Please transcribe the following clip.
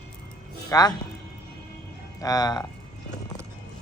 કા? હા.